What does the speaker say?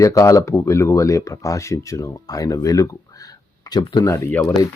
ఉదయకాలపు వెలుగు వలె ప్రకాశించును. ఆయన వెలుగు చెప్తున్నాడు. ఎవరైతే